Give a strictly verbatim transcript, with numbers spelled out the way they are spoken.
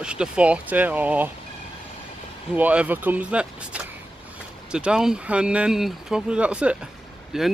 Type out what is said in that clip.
The forty or whatever comes next to down, and then probably that's it. The end.